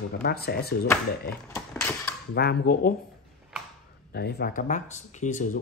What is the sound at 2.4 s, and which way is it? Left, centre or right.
Speech, left.